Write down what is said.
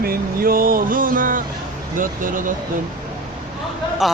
Yoluna. Dot dot dot dot.